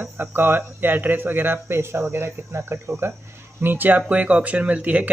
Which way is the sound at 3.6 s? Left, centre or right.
Right.